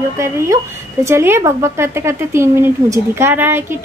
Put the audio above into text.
कर रही हूँ। तो चलिए बकबक करते करते 3 मिनट मुझे दिखा रहा है कि।